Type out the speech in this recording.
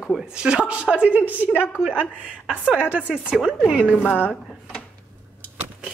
Cool. Schau dir den China cool an. Achso, er hat das jetzt hier unten hingemacht.